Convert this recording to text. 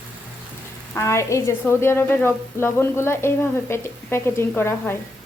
আর এই যে সৌদি আরবের লবণগুলো এইভাবে প্যাকেটিং করা হয়।